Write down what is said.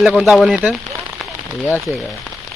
कोणता आपण इथं याच आहे का?